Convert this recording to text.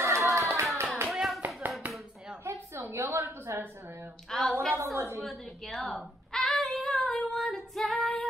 노래 한 소절 불러주세요. 햅송 영어를 또 잘하시잖아요. 아, 원하던 햅송 거지. 보여드릴게요. I only wanna tell you.